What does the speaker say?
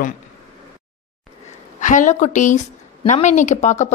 hello குட்டீஸ், நம்ம இன்னைக்கு பார்க்க